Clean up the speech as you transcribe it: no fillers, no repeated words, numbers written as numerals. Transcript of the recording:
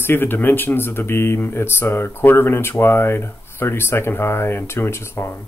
See the dimensions of the beam. It's a quarter of an inch wide, 32nd high, and 2 inches long.